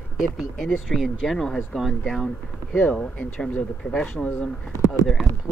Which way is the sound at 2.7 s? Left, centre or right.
Left.